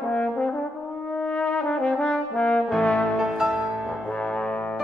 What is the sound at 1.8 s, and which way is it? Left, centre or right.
Brass instrument, centre.